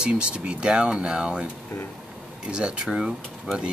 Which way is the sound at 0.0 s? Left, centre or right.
Centre.